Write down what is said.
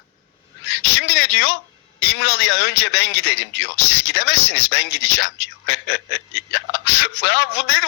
Şimdi ne diyor? İmralı'ya önce ben giderim diyor. Siz gidemezsiniz, ben gideceğim diyor. Ya bu ne?